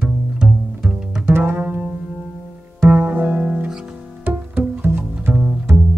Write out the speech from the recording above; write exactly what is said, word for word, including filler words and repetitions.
(no speech)